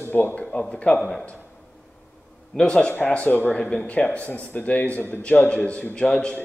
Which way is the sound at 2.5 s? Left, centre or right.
Centre.